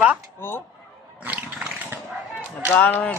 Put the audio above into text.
Pa? Oo. Nagkano?